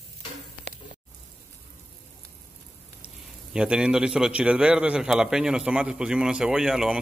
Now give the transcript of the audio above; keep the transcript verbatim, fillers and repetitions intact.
Ya teniendo listos los chiles verdes, el jalapeño, los tomates, pusimos una cebolla, lo vamos